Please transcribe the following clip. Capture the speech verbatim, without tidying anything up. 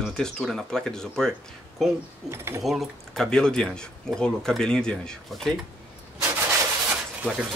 Textura na placa de isopor com o rolo cabelo de anjo, o rolo cabelinho de anjo, ok? Placa de